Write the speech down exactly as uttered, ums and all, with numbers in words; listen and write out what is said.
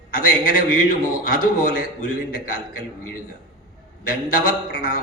അത് എങ്ങനെ വീഴുമോ അതുപോലെ ഗുരുവിന്റെ കാൽക്കൽ വീഴുക. ദണ്ഡവത് പ്രണാമം.